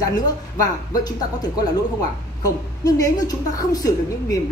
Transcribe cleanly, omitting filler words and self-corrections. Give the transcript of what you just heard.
Nữa. Và vậy chúng ta có thể coi là lỗi không ạ? Không. Nhưng nếu như chúng ta không sửa được những điểm.